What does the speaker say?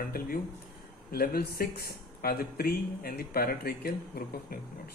Frontal view. Level 6 are the pre and the paratracheal group of lymph nodes.